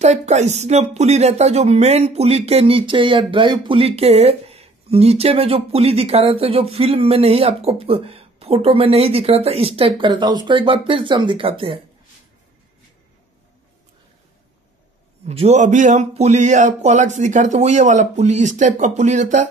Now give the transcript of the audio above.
Type का snub पुली रहता है जो मेन पुली के नीचे या ड्राइव पुली के नीचे में जो पुली दिखा रहे थे, जो फिल्म में नहीं आपको फोटो में नहीं दिख रहा था, इस टाइप का रहता है। उसको एक बार फिर से हम दिखाते हैं। जो अभी हम पुली आपको अलग से दिखा रहे थे वो ये वाला पुली, इस टाइप का पुली रहता है।